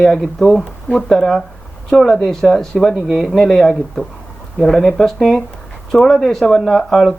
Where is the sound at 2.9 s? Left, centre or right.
Centre.